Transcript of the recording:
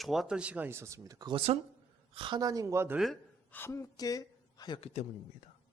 좋았던 시간이 있었습니다. 그것은 하나님과 늘 함께 하였기 때문입니다.